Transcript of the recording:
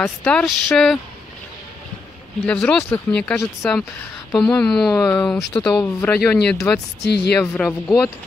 А старше, для взрослых, мне кажется, по-моему, что-то в районе 20 евро в год.